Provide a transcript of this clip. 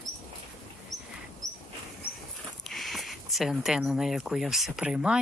Це антенна, на яку я все приймаю.